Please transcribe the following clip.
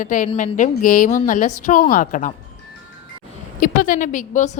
എന്റർടൈൻമെൻറ്റും ഗെയിമും നല്ല സ്ട്രോങ് ആക്കണം. ഇപ്പോൾ തന്നെ ബിഗ് ബോസ്.